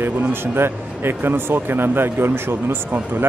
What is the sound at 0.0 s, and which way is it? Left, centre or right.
Speech, right.